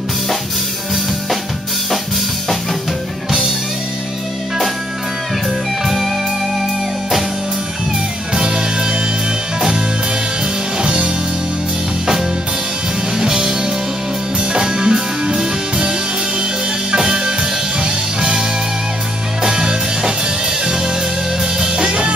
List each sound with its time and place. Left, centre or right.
5.9 s music: centre
8.4 s music: right
10.8 s music: right
13.2 s music: right
16.9 s music: right
19.4 s music: right
21.5 s music: right